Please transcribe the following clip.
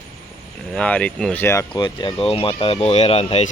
આ રીતનું છે આખું. અત્યારે ગૌ માતા બહુ હેરાન થાય છે.